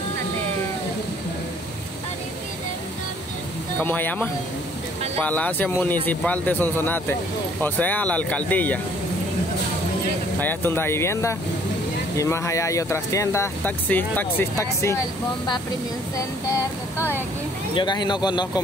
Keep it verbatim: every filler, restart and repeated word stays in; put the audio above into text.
¿Cómo se llama? Palacio Municipal de Sonsonate, o sea, la alcaldía. Allá está una vivienda y más allá hay otras tiendas, taxis, taxis, taxi. El Bomba Premium Center, de todo aquí. Yo casi no conozco.